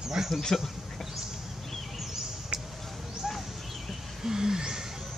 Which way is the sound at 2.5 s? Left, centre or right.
Right.